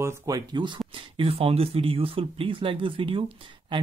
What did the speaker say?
Was quite useful. If you found this video useful, please like this video and